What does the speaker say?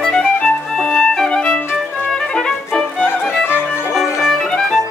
(no speech)